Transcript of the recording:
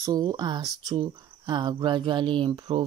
So as to gradually improve.